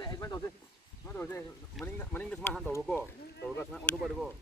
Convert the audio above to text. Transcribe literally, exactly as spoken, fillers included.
ꯁꯨꯃꯥꯏꯅ ꯇꯧꯁꯦ, ꯁꯨꯃꯥꯏꯅ ꯇꯧꯁꯦ꯫ ꯃꯅꯤꯡꯗ ꯃꯅꯤꯡꯗ ꯁꯨꯃꯥꯏꯅ ꯍꯥꯟꯅ ꯇꯧꯔꯣꯀꯣ, ꯇꯧꯔꯒ ꯁꯨꯃꯥꯏꯅ ꯑꯣꯟꯊꯣꯛꯄꯗꯀꯣ꯫